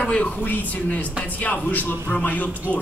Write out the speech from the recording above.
Первая хулительная статья вышла про мое творчество.